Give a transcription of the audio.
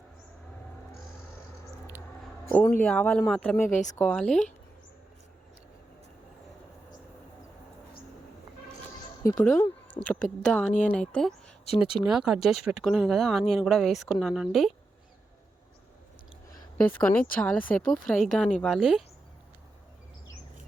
Only ఆవాలు మాత్రమే వేసుకోవాలి. ఇప్పుడు ఒక పెద్ద ఆనియన్ అయితే చిన్న చిన్నగా కట్ చేసి పెట్టుకున్నాను కదా, ఆనియన్ కూడా వేసుకున్నానండి. వేసుకొని చాలాసేపు ఫ్రై కానివ్వాలి.